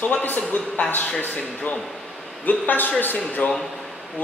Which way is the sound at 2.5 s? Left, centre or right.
Left.